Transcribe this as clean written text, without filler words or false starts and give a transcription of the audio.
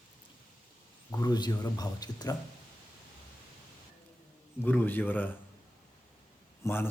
ಗುರೂಜಿಯವರ ಭಾವಚಿತ್ರ, ಗುರೂಜಿಯವರ ಮಾನಸ.